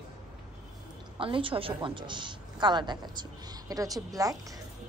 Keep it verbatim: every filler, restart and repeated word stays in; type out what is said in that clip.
Only ছয়শো পঞ্চাশ। Colour দেখাচ্ছি, এটা হচ্ছে ব্ল্যাক।